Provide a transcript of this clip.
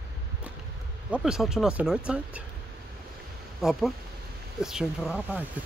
Aber es ist halt schon aus der Neuzeit. Aber es ist schön verarbeitet.